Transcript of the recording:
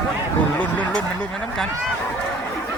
ลุ้นลุ้นลุ้นลุ้นมันลุ้นไปน้ำกัน